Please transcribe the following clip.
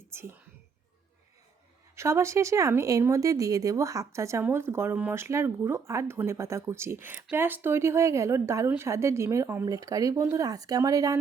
দিচ্ছি। সবার শেষে আমি এর মধ্যে দিয়ে দেবো হাফ চা চামচ গরম মশলার গুঁড়ো আর ধনে পাতা কুচি। ব্যাস, তৈরি হয়ে গেল দারুণ স্বাদের ডিমের অমলেট কারি। বন্ধুরা, আজকে আমার এই রান্না।